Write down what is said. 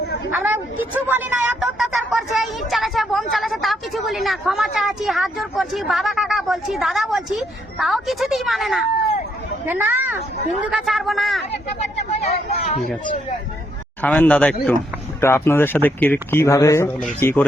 আমরা কিছু বলি না, এত অত্যাচার করছে, ইট চালাচ্ছে, বোম চালাচ্ছে, তাও কিছু বলি না। ক্ষমা চাচ্ছি, হাত জোর করছি, বাবা কাকা বলছি, দাদা বলছি, তাও কিছুতেই মানে না যে না, হিন্দুকে ছাড়বো না। ঠিক আছে, থামেন দাদা একটু। তো আপনাদের সাথে কিভাবে কি করে।